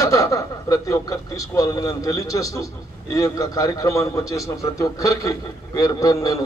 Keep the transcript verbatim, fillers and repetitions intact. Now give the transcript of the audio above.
ప్రతి ఒక్కరు తీసుకోవాలని నేను తెలియజేస్తూ ఈ యొక్క కార్యక్రమానికి వచ్చేసిన ప్రతి ఒక్కరికి పేరు పేరు నేను.